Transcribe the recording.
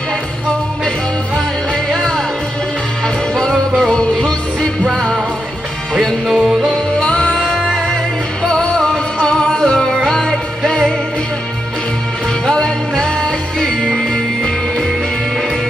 Oh, Miss Leah, and what over old Lucy Brown? You know the line boys are the right thing. Now that Mackie.